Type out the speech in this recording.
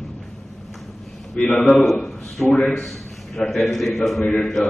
వీళ్ళందరూ స్టూడెంట్స్, ఇట్లా 10th intermediate.